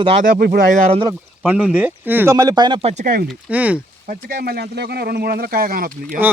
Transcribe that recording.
దాదాపు ఇప్పుడు 500-600 పండు ఉంది. ఇంకా మళ్ళీ పైన పచ్చికాయ ఉంది. పచ్చికాయ మళ్ళీ ఎంత లేకుండా 200-300 కాయ కానొస్తుంది.